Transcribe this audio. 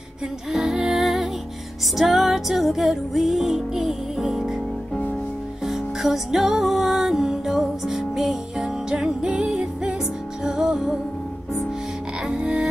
And I start to get weak, 'cause no one knows me underneath these clothes.